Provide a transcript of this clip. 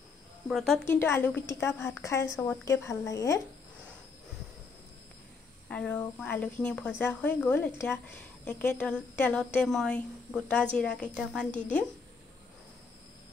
ব্ৰতত কিন্তু আলু পিটিকা ভাত খাই চবতকৈ ভাল লাগে। আৰু আলুখিনি ভজা হৈ গ'ল। এতিয়া একে তেলতে মই গোটা জিৰা কেইটামান দি দিম।